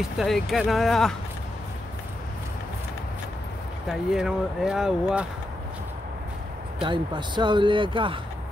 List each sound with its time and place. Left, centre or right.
0.2 s speech: centre
4.1 s speech: centre
6.8 s speech: centre